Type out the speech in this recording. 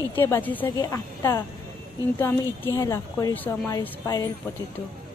এতিয়া বাজি চাগে 8টা, কিন্তু আমি এতিয়াহে লাভ কৰিছোঁ আমাৰ স্পাইৰেল পটেটো।